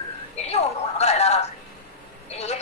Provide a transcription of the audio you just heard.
يعني ونهضر على راسي. يعني هي.